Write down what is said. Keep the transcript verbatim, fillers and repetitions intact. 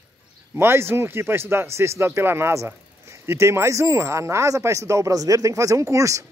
Mais um aqui para estudar, ser estudado pela NASA. E tem mais um. A NASA, para estudar o brasileiro, tem que fazer um curso.